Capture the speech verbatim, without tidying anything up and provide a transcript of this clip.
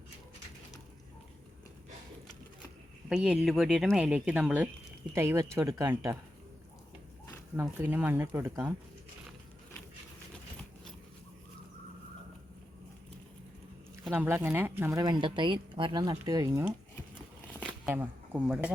അപ്പോൾ ഈ എല്ലുപൊടിയുടെ മേലേക്ക് നമ്മൾ ഈ തൈ വെച്ച് കൊടുക്കാം കേട്ടോ. നമുക്കിങ്ങനെ മണ്ണിട്ട് കൊടുക്കാം. അപ്പോൾ നമ്മളങ്ങനെ നമ്മുടെ വെണ്ടത്തൈ ഒരെണ്ണം നട്ട് കഴിഞ്ഞു. കുമ്പള.